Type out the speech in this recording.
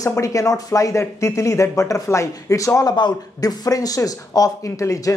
Somebody cannot fly that titli, that butterfly. It's all about differences of intelligence.